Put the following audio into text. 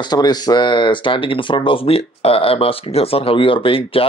Customer is standing in front of me. I am asking, sir, how you are paying, cash?